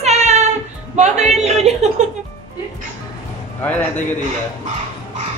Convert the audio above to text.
Sa mother-in-law niyo. Okay na, thank you, Tita.